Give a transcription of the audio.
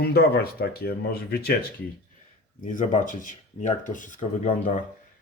Fundować takie może wycieczki i zobaczyć, jak to wszystko wygląda.